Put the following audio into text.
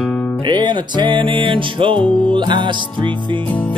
In a 10-inch hole, ice 3 feet.